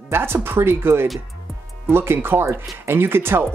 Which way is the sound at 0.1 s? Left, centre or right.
Right.